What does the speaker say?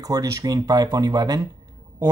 Record your screen for iPhone 11.